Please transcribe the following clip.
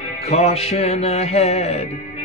Caution ahead.